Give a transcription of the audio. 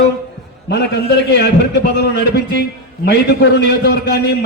మనకందరికీ అభివృద్ధి పదంలో నడిపించి మైదుకూరు నియోజకవర్గాన్ని.